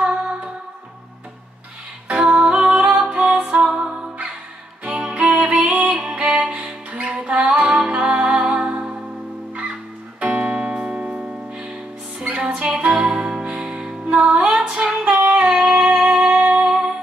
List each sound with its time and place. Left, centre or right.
0.0 s music: right
2.0 s music: right
2.8 s music: centre
4.8 s music: right
10.2 s music: right
15.4 s a sound: centre
16.0 s music: centre
16.3 s music: right
16.6 s music: right